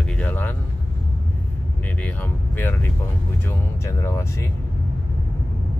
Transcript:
Lagi jalan. Ini di hampir di penghujung Cendrawasih.